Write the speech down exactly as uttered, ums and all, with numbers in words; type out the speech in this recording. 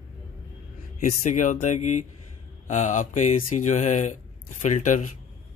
इससे क्या होता है कि आपका एसी जो है फ़िल्टर।